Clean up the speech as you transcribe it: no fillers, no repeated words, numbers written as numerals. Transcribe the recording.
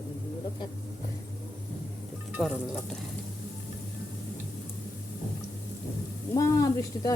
করলাটা মা বৃষ্টিটা।